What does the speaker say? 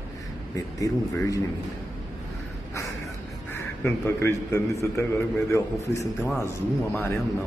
Meteram um verde em mim. Eu não tô acreditando nisso até agora. Eu deu. Eu falei, você não tem um azul, um amarelo, não.